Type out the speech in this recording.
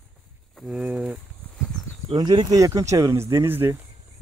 Öncelikle yakın çevreniz Denizli.